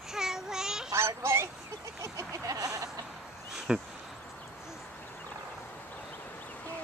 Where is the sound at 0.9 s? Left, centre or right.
Right.